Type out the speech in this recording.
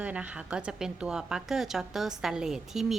นะคะ ก็จะเป็นตัว Parker Jotter Stainless ที่มี